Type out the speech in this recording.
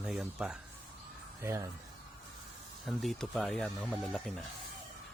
Ayan pa. Ayan. Andito pa, ayan, oh, malalaki na.